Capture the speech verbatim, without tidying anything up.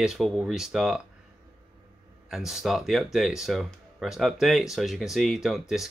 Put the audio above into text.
P S four will restart and start the update. So press update. So as you can see, don't disconnect.